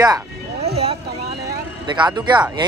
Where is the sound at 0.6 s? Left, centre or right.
Centre.